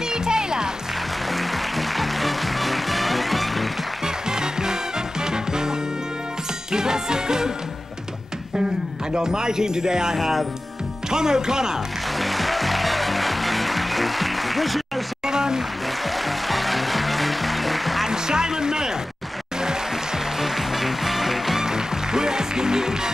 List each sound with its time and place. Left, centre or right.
0.1 s music: centre
1.3 s music: centre
4.0 s music: centre
9.1 s speech: centre
12.2 s music: centre
15.2 s a sound: centre
16.3 s music: centre
18.0 s speech: centre
20.3 s music: centre